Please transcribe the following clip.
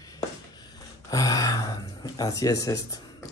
Ah, así es esto.